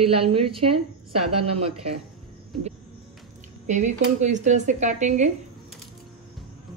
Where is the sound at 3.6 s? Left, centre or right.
Right.